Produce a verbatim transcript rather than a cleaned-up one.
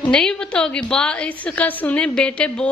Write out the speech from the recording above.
नहीं बताओगी बात इसका? सुने बेटे, बहुत।